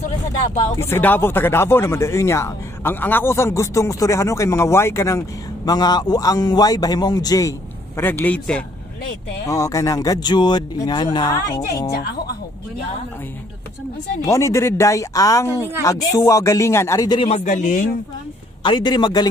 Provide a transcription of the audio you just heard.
Sa Davao. Sa Davao, taga Davao naman dayon niya. Ang ako sang gustong istoryahan kay mga Y kanang mga ang Y ba himong J. Parehag Leyte. Leyte. Oo, kanang Gajud, ingana, oo. Ija, aho aho gidya. Ay. Unsa ni? Mo ni diri day ang Agsuwa Galingan. Ari diri magaling. Ari diri magaling.